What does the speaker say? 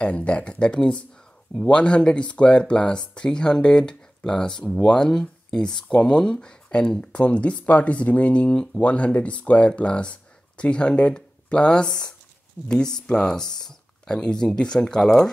and that. That means 100 square plus 300 plus 1 is common, and from this part is remaining 100 square plus 300 plus this plus, I'm using different color.